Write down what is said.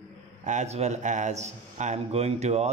As well as I am going to